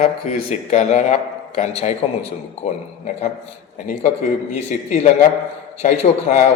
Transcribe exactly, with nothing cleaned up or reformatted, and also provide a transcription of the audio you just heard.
ครับคือสิทธิการระงับการใช้ข้อมูลส่วนบุคคลนะครับ อันนี้ก็คือมีสิทธิที่ระงับใช้ชั่วคราว